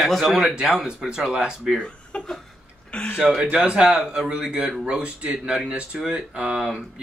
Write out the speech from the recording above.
Because I want to down this, but it's our last beer. So it does have a really good roasted nuttiness to it.